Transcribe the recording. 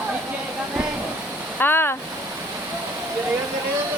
Ah.